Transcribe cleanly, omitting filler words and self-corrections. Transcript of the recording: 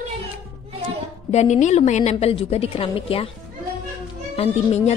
Dan ini lumayan nempel juga di keramik ya. Antimenya.